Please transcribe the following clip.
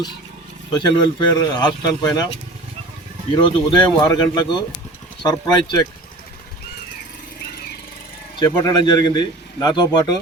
Social welfare hostel పైన ఈరోజు ఉదయం 6 గంటలకు సర్ప్రైజ్ చెక్ చేపట్టడం జరిగింది. నాతో పాటు.